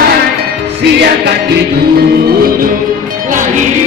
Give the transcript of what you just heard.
Siang kaki dulu.